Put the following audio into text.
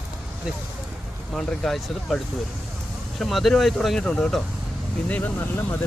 മാണ്ടറിൻ കായ്ച്ചത് പഴുത്തു വരും. പക്ഷെ മധുരമായി തുടങ്ങിയിട്ടുണ്ട് കേട്ടോ. പിന്നെ ഇവൻ നല്ല മധുരം.